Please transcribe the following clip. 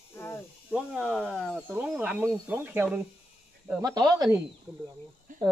ꞌLuống lăm ꞌnưng, ꞌluống kheo ꞌnưng. ꞌMá tó căn ꞌnị.